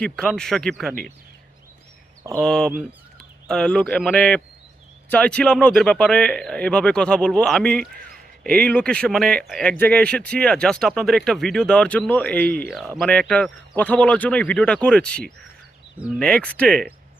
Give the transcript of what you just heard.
খান শাকিব খানই। লোক মানে চাইছিলাম না ওদের ব্যাপারে এভাবে কথা বলবো। আমি এই লোকেশন মানে এক জায়গায় এসেছি জাস্ট আপনাদের একটা ভিডিও দেওয়ার জন্য, এই মানে একটা কথা বলার জন্য এই ভিডিওটা করেছি। নেক্সটে।